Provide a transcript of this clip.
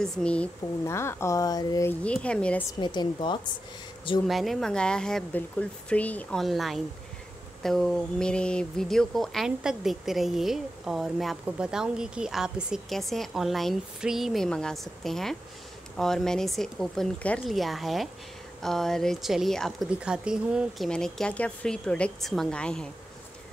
Is me Poorna और ये है मेरा स्मिटन बॉक्स जो मैंने मंगाया है बिल्कुल फ्री ऑनलाइन। तो मेरे वीडियो को एंड तक देखते रहिए और मैं आपको बताऊंगी कि आप इसे कैसे ऑनलाइन फ्री में मंगा सकते हैं। और मैंने इसे ओपन कर लिया है और चलिए आपको दिखाती हूँ कि मैंने क्या क्या फ्री प्रोडक्ट्स मंगाए हैं।